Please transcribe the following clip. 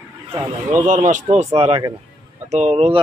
চা না, রোজার মাস তো চা রাখে না, তো রোজা।